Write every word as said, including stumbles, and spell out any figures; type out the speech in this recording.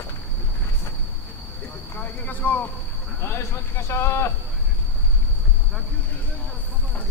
はい、行きましょう。はい、しまってきました。